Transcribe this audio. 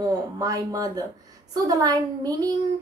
My mother. So the line meaning.